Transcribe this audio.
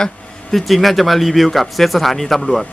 ที่จริงน่าจะมารีวิวกับเซตสถานีตำรวจ